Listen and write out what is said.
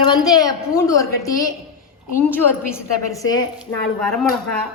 வந்து பூண்டு ஒரு கட்டி, இஞ்சி ஒரு பீஸு பெருசு, 4 வரமிளகா.